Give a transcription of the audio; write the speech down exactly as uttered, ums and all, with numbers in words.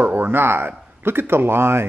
Or not. Look at the line.